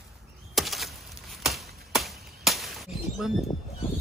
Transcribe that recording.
Ban.